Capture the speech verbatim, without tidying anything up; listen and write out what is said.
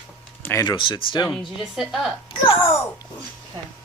Andrew, sit still. I need you to sit up. Go! Okay.